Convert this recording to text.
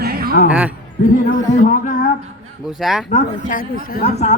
อ้าวพี่ๆนักดนตรีพร้อมนะครับ บูชา นับ สาม